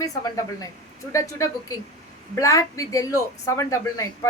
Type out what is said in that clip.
799. சுட சுட booking. Black with yellow 799.